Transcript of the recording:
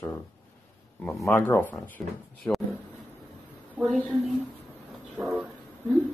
Or my girlfriend. She. What is her name? It's Robert. Hmm?